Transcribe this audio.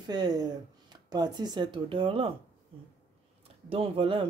Fait partir cette odeur-là. Donc voilà.